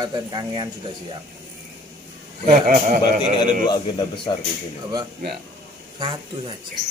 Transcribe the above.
Kabupaten Kangean sudah siap. Berarti ini ada dua agenda besar di sini. Apa? Nah. Satu saja.